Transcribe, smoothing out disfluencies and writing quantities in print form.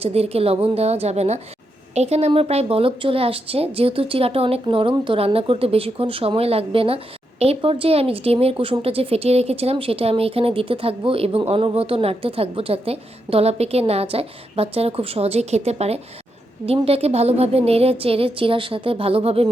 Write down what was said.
বাচ্চাদেরকে লবণ দেওয়া যাবে না। এখানে আমার প্রায় বলক চলে আসছে। যেহেতু চিড়াটা অনেক নরম, তো রান্না করতে বেশিক্ষণ সময় লাগবে না। এই পর্যায়ে আমি ডিমের কুসুমটা যে ফেটিয়ে রেখেছিলাম সেটা আমি এখানে দিতে থাকবো এবং অনবরত নাড়তে থাকবো যাতে দলা পেকে না যায়, বাচ্চারা খুব সহজেই খেতে পারে। ডিমটাকে ভালোভাবে নেড়ে চেড়ে চিড়ার সাথে ভালোভাবে।